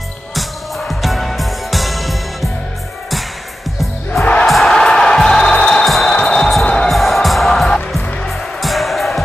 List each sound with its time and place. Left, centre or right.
0.3 s music: centre
4.2 s music: centre
4.5 s music: centre
5.9 s music: centre
6.1 s music: centre
6.9 s music: centre